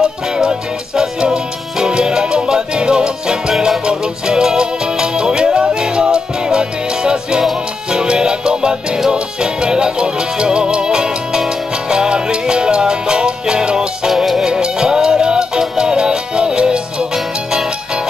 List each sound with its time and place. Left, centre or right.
0.0 s music: centre
3.5 s music: centre
3.8 s music: centre
14.1 s music: centre
14.5 s music: centre